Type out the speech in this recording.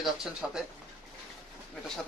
যাচ্ছেন সাথে, এটার সাথে।